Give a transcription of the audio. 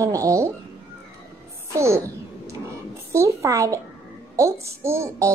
Na, C. C5HEA.